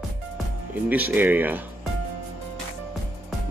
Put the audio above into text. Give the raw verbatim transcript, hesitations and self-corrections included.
In this area,